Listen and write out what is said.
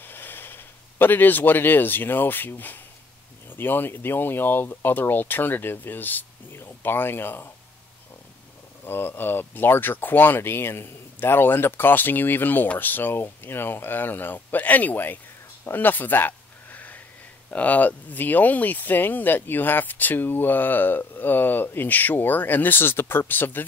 But it is what it is, you know. If you, the only other alternative is, you know, buying a larger quantity, and that'll end up costing you even more. So, you know, I don't know. But anyway, enough of that. The only thing that you have to ensure, and this is the purpose of the